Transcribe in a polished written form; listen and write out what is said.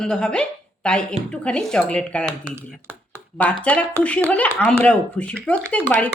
হবে, তাই একটুখানি চকলেট কালার দিয়ে দিলাম। বাচ্চারা খুশি হলে আমরাও খুশি। প্রত্যেক বাড়িতে।